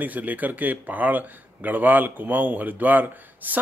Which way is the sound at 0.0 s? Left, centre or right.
Right.